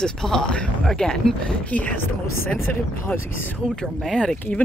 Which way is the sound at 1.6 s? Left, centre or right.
Left.